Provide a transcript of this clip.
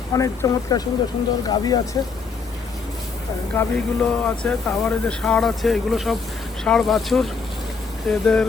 অনেক চমৎকার সুন্দর সুন্দর গাভী আছে, গাভীগুলো আছে, তারপরে যে ষাঁড় আছে, এগুলো সব ষাঁড় বাছুর। এদের।